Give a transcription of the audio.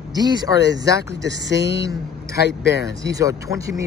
These are exactly the same type bearings. These are 20